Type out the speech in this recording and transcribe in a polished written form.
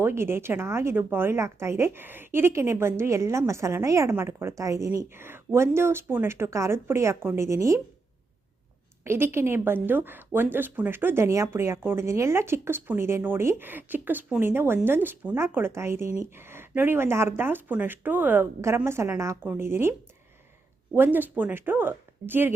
ಹೋಗಿದೆ, ಚೆನ್ನಾಗಿದು ಬಾಯ್ಲ್ ಆಗ್ತಾಯಿದೆ. ಇದಕ್ಕೇ ಬಂದು ಎಲ್ಲ ಮಸಾಲಾನ ಆ್ಯಡ್ ಮಾಡ್ಕೊಳ್ತಾ ಇದ್ದೀನಿ. 1 ಸ್ಪೂನಷ್ಟು ಖಾರದ ಪುಡಿ ಹಾಕ್ಕೊಂಡಿದ್ದೀನಿ. ಇದಕ್ಕೇ ಬಂದು 1 ಸ್ಪೂನಷ್ಟು ಧನಿಯಾ ಪುಡಿ ಹಾಕ್ಕೊಂಡಿದ್ದೀನಿ. ಎಲ್ಲ ಚಿಕ್ಕ ಸ್ಪೂನ್ ಇದೆ ನೋಡಿ, ಚಿಕ್ಕ ಸ್ಪೂನಿಂದ ಒಂದೊಂದು ಸ್ಪೂನ್ ಹಾಕ್ಕೊಳ್ತಾ ಇದ್ದೀನಿ. ನೋಡಿ, ಒಂದು ಅರ್ಧ ಸ್ಪೂನಷ್ಟು ಗರಂ ಮಸಾಲಾನ ಹಾಕ್ಕೊಂಡಿದ್ದೀನಿ. 1 ಸ್ಪೂನಷ್ಟು ಜೀರಿಗೆ.